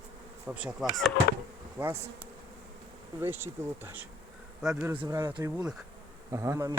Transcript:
Вообще клас. Клас. Вищий пілотаж. Ледве розібрав я той вулик. Ага. Нема.